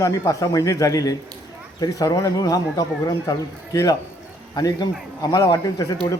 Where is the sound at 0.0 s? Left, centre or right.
Left.